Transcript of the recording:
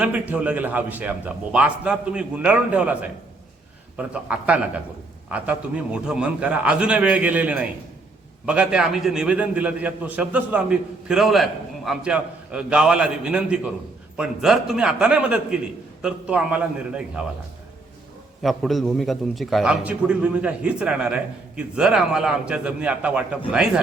विलंबित ठेवलं गेलं हा विषय आमचा. वासनात तुम्ही गुंडाळून ठेवला साहेब, परंतु आता नका करू. आता तुम्ही मोठं मन करा, अजूनही वेळ गेलेली नाही. बघा, ते आम्ही जे निवेदन दिलं त्याच्यात तो शब्द सुद्धा आम्ही फिरवलाय आमच्या गावाला विनंती करून. पण जर तुम्ही आता नाही मदत केली तर तो आम्हाला निर्णय घ्यावा लागणार. या पुढील भूमिका तुमची काय आहे? आमची पुढील भूमिका हीच राहणार आहे की जर आम्हाला आमच्या जमिनी आता वाटप नाही झालं.